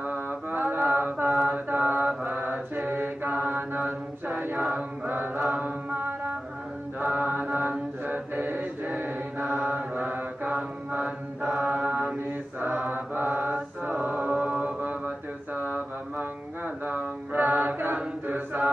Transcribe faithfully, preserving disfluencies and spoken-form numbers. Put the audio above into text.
Balapata Pachekanancha Yang Balam Arahantanancha Tejena Rakam Vandami Sabbaso Bhavatu Sabba Mangalam Rakantu.